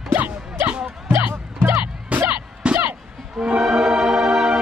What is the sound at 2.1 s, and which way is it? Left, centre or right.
Music, right.